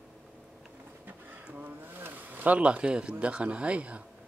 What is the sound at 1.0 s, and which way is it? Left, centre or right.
Speech, right.